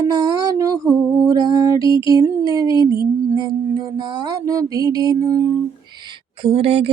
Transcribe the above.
ನಾನು ಹೋರಾಡಿ ಗೆಲ್ಲುವೆ, ನಿನ್ನನ್ನು ನಾನು ಬಿಡೆನು. ಕೊರಗ.